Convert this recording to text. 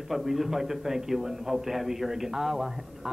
We just like to thank you and hope to have you here again. Oh,